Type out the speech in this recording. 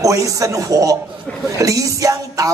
为生活，离乡打。